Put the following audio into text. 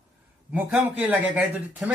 মুখামুখি লাগে গাড়ি দুটি থেমে।